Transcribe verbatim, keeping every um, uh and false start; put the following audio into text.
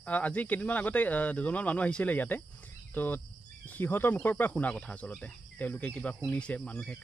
আজি কেইদিনমান আগতে দুজনমান মানুহ আহিছিলে ইয়াতে, তো সিহঁতৰ মুখৰ পৰা শুনা কথা আচলতে। তেওঁলোকে কিবা শুনিছে মানুহে।